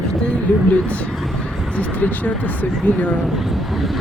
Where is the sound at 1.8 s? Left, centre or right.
Left.